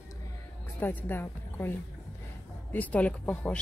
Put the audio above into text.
Кстати, да, прикольно. И столик похож.